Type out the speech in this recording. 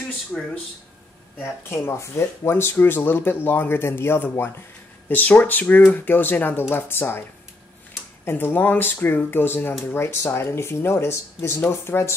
Two screws that came off of it. One screw is a little bit longer than the other one. The short screw goes in on the left side, and the long screw goes in on the right side. And if you notice, there's no threads.